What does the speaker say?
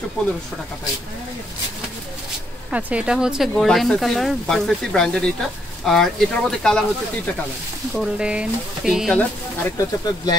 1500 টাকা প্রাইস। আচ্ছা, এটা হচ্ছে গোল্ডেন কালার, ভার্সাচি ব্র্যান্ডের এটা। আর এটার মধ্যে কালার হচ্ছে তিনটা colour, golden, pink colour, আরেকটা হচ্ছে আপনার ব্ল্যাক।